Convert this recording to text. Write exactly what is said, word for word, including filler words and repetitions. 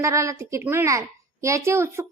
आमदाराला तिकीट मिळणार याची उत्सुकता.